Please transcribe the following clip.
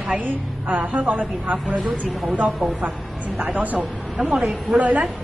喺香港裏邊嚇，婦女都佔好多部分，佔大多數。咁我哋婦女咧。